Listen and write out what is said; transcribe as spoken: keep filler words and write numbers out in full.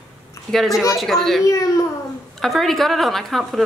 You gotta do what you gotta do. Your mom. I've already got it on. I can't put it